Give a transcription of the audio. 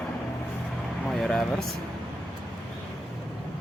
Має реверс.